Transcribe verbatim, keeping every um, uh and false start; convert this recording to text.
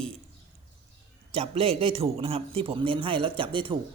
จับเลขได้ถูกนะครับ ที่ผมเน้นให้แล้วจับได้ถูก